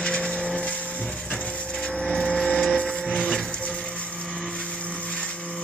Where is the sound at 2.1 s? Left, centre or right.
Centre.